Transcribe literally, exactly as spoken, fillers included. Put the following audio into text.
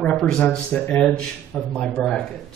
Represents the edge of my bracket.